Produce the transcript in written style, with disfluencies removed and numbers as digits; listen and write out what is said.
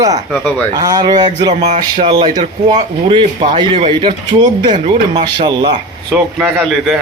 ভাই। আরো এক জোড়া মাশাআল্লাহ, এটার ওরে বাইরে ভাই, এটার চোখ দেন, ওরে মাশাআল্লাহ। চোখ না খালি।